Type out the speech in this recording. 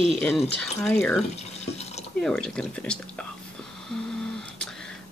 The entire, yeah, we're just gonna finish that off.